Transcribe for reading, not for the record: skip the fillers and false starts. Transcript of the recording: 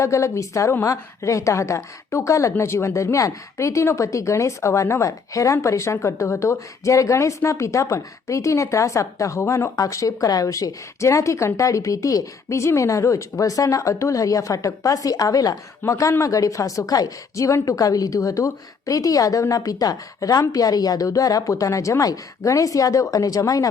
અલગ અલગ વિસ્તારોમાં રહેતા હતા. ટૂંકા લગ્ન જીવન દરમિયાન પ્રીતિનો પતિ ગણેશ અવારનવાર હેરાન પરેશાન કરતો હતો, જ્યારે ગણેશના પિતા પણ પ્રીતિને ત્રાસ આપતા હોવાનો આક્ષેપ કરાયો છે. જેનાથી કંટાળી પ્રીતિએ 2 મેના રોજ વલસાડના અતુલ હરિયા ફાટક પાસે આવેલા મકાનમાં ગળે ફાંસો ખાઈ જીવન ટૂંકાવી લીધું હતું. પ્રીતિ યાદવના પિતા રામ પ્યારે યાદવ દ્વારા પોતાના જમાઈ ગણેશ યાદવ અને જમાઈના